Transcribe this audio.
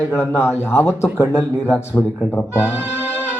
ಗಳನ್ನ ಯಾವತ್ತೂ ಕಣ್ಣಲ್ಲಿ ನೀರು ಹಾಕ್ಸ್ಬೇಡಿ ಕಣ್ರಪ್ಪ.